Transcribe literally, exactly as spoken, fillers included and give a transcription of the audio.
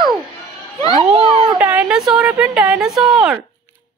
Oh, dinosaur, Abyan, dinosaur.